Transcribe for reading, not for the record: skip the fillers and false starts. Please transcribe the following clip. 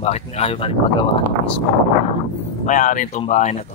Bakit ayaw pa rin pagawa ng mismo may-ari itong bahay na to.